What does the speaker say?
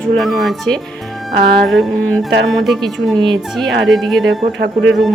ঝুলানো আছে, আর তার মধ্যে কিছু নিয়েছি। আর এদিকে দেখো ঠাকুরের রুম।